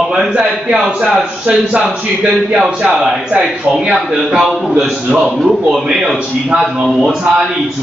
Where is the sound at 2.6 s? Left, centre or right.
Centre.